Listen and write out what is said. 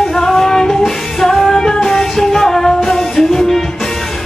Summer that you love do.